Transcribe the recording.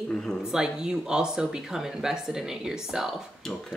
It's like you also become invested in it yourself. Okay.